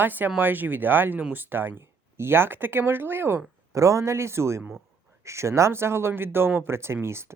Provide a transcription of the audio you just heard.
Майже в ідеальному стані. Як таке можливо? Проаналізуємо, що нам загалом відомо про це місто.